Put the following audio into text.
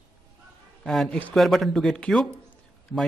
And X square button to get cube.